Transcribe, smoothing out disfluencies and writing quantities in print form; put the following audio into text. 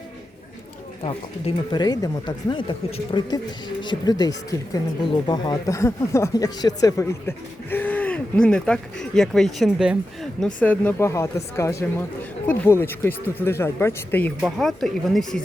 Так, куди ми перейдемо, так, знаєте, хочу пройти, щоб людей стільки не було багато, якщо це вийде. Ну, не так, як в H&M, ну все одно багато, скажемо. Футболочки ось тут лежать, бачите, їх багато, і вони всі.